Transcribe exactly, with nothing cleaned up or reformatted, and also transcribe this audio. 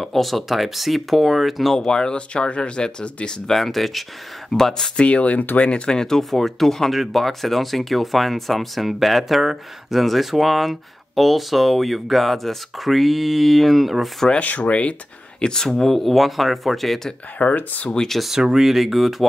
Also Type C port, no wireless charger, that is disadvantage. But still, in twenty twenty-two for two hundred bucks, I don't think you'll find something better than this one. Also, you've got the screen refresh rate. It's one hundred forty-eight hertz, which is really good.